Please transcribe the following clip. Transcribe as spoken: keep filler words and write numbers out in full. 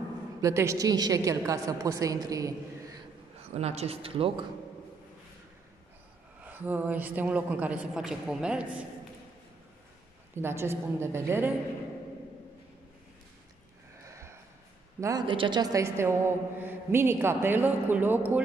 Plătești cinci shekel ca să poți să intri în acest loc. Este un loc în care se face comerț, din acest punct de vedere. Da? Deci aceasta este o mini capelă cu locul.